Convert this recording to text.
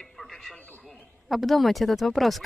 Обдумать этот вопрос.